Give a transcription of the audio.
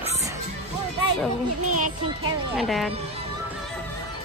So, me, I can carry it. My dad.